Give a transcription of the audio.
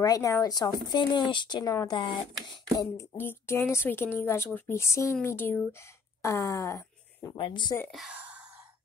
Right now it's all finished and all that. And during this weekend, you guys will be seeing me do, what is it?